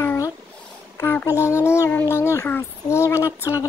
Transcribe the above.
है। काऊ को लेंगे नहीं, अब हम लेंगे हॉर्स। ये वाला अच्छा लग रहा।